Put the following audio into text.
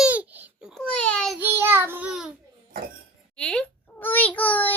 কি?